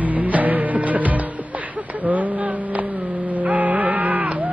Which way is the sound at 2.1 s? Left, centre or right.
Right.